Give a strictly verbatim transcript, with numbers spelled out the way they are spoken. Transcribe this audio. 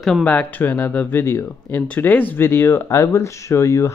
Welcome back to another video. In today's video, I will show you